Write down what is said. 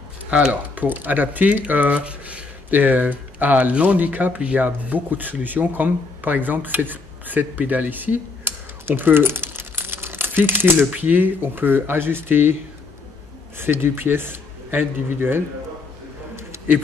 Alors, pour adapter à l'handicap, il y a beaucoup de solutions, comme par exemple cette pédale ici. On peut fixer le pied, on peut ajuster ces deux pièces individuelles. Et